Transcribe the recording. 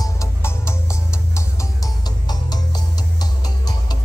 (no speech)